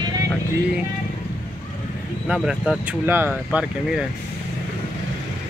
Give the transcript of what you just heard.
Aquí, no, hombre, está chulada el parque, miren.